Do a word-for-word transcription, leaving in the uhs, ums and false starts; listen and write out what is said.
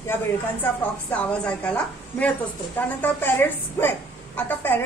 या बेडकांचा, फ्रॉग्सचा आवाज ऐकायला मिळत असतो. त्यानंतर पॅरेट स्क्वॅक. आता पॅरेट.